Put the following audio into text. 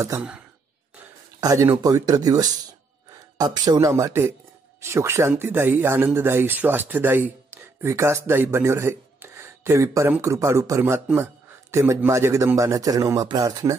આજનો પવિત્ર દિવસ આપ સૌના માટે સુખ શાંતિદાયી, આનંદદાયી, સ્વાસ્થ્યદાયી, વિકાસદાયી બન્યો રહે તેવી પરમ કૃપાળુ પરમાત્મા તેમજ મા જગદંબાના ચરણોમાં પ્રાર્થના.